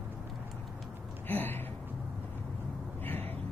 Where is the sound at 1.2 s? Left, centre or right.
Left.